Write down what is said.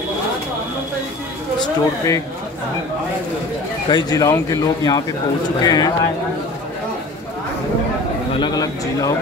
Store पे कई जिलाओं के लोग यहाँ पे पहुँच चुके हैं, अलग अलग जिलाओं।